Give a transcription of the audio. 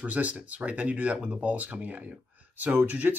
Resistance, right? Then you do that when the ball's coming at you. So jiu-jitsu.